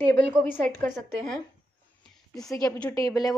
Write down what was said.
Table को भी set कर सकते हैं, जिससे कि आपकी जो टेबल है वो।